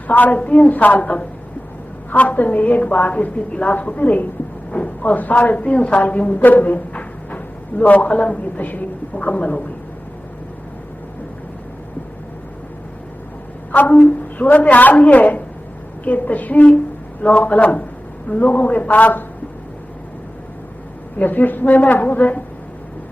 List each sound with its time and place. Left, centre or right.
0.1 s a woman's voice: left
0.3 s a woman's voice: left
13.7 s a woman's voice: left
21.2 s a woman's voice: left